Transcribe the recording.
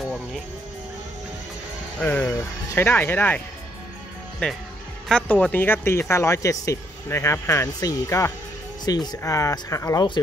อย่างนี้ เออ ใช้ได้ใช้ได้ เนี่ย ถ้าตัวนี้ก็ตีซะ170นะครับ หาร4ก็4เอา160